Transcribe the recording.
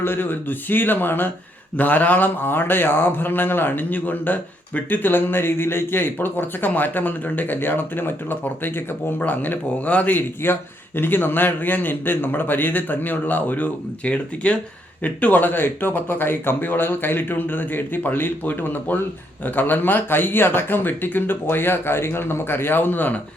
ഒരു ദുശീലമാണ് ധാരാളം ആടയാഭരണങ്ങൾ അണിഞ്ഞുകൊണ്ട് വെട്ടിത്തിളങ്ങുന്ന രീതിയിലേക്ക് ഇപ്പോൾ കുറച്ചൊക്കെ മാറ്റം വന്നിട്ടുണ്ട്. കല്യാണത്തിന് മറ്റുള്ള പുറത്തേക്കൊക്കെ പോകുമ്പോൾ അങ്ങനെ പോകാതെ ഇരിക്കുക. എനിക്ക് നന്നായിട്ടറിയാം, നമ്മുടെ പരിചയത്തിൽ തന്നെയുള്ള ഒരു ചേട്ടത്തിക്ക് 8 വളകൾ, 8ഓ 10ഓ കമ്പി വളകൾ കയ്യിലിട്ടുകൊണ്ടിരുന്ന ചേട്ടത്തി പള്ളിയിൽ പോയിട്ട് വന്നപ്പോൾ കള്ളന്മാർ കൈ അടക്കം വെട്ടിക്കൊണ്ട് പോയ കാര്യങ്ങൾ നമുക്കറിയാവുന്നതാണ്.